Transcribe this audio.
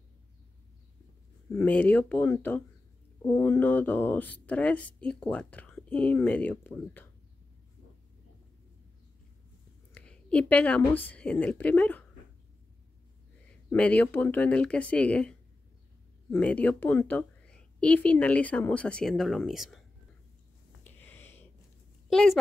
Medio punto, 1, 2, 3 y 4 y medio punto. Y pegamos en el primero, medio punto en el que sigue, medio punto y finalizamos haciendo lo mismo. Les